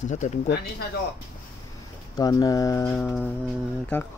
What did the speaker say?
Sản xuất tại Trung Quốc. Còn các.